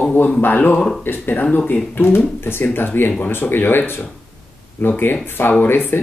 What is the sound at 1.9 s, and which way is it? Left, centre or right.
Speech, left.